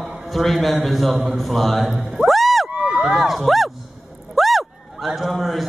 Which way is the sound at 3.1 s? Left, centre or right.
Centre.